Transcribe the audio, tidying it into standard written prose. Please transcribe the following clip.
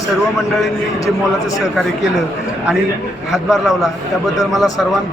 सर्व मंडळींनी जे मोलाचं सहकार्य केलं आणि हातभार लावला त्याबद्दल मला.